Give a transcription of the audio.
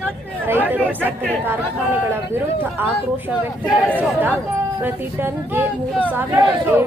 ರೈತರು ಸಕ್ಕರೆ ಕಾರ್ಖಾನೆಗಳ ವಿರುದ್ಧ ಆಕ್ರೋಶ ವ್ಯಕ್ತಪಡಿಸುತ್ತಾ ಪ್ರತಿ ಟನ್ಗೆ 3700.